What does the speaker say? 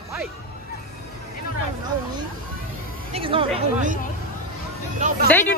Niggas don't know me. They do.